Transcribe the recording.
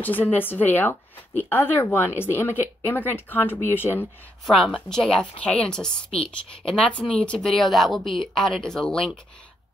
Which is in this video. The other one is the immigrant contribution from JFK, and it's a speech. And that's in the YouTube video. That will be added as a link.